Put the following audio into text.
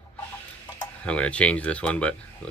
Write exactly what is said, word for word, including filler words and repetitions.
I'm gonna change this one, but